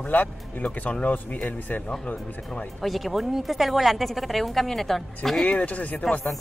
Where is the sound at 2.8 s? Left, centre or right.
Centre.